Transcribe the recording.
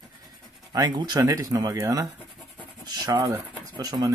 Einen Gutschein hätte ich nochmal gerne. Schade, das war schon mal